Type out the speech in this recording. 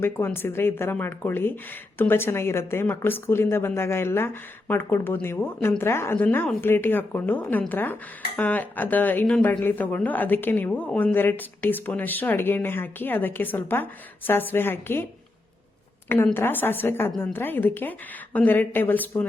ಬೇಕು ಅನಿಸಿದರೆ ಈ ಥರ ಮಾಡ್ಕೊಳ್ಳಿ, ತುಂಬ ಚೆನ್ನಾಗಿರುತ್ತೆ. ಮಕ್ಕಳು ಸ್ಕೂಲಿಂದ ಬಂದಾಗ ಎಲ್ಲ ಮಾಡ್ಕೊಡ್ಬೋದು ನೀವು. ನಂತರ ಅದನ್ನು ಒಂದು ಪ್ಲೇಟಿಗೆ ಹಾಕ್ಕೊಂಡು, ನಂತರ ಅದು ಇನ್ನೊಂದು ಬಾಣಲಿ ತೊಗೊಂಡು ಅದಕ್ಕೆ ನೀವು ಒಂದೆರಡು ಟೀ ಸ್ಪೂನಷ್ಟು ಅಡುಗೆ ಎಣ್ಣೆ ಹಾಕಿ, ಅದಕ್ಕೆ ಸ್ವಲ್ಪ ಸಾಸಿವೆ ಹಾಕಿ, ನಂತರ ಸಾಸಿವೆ ಕಾದ ನಂತರ ಇದಕ್ಕೆ ಒಂದೆರಡು ಟೇಬಲ್ ಸ್ಪೂನ್.